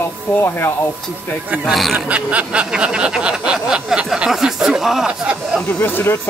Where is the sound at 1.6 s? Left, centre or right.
Centre.